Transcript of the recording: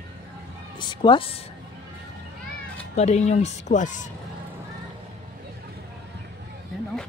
Squash. Pa rin yung squash. Yan oh.